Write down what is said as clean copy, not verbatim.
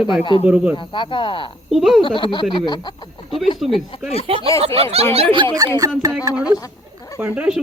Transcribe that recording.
बायको बरोबर काका. उभा होता कितीतरी वेळ. तुम्हीच, तुम्हीच, करेक्ट. पांढऱ्या शुभ्र केसांचा एक माणूस पांढऱ्या शुभ्र.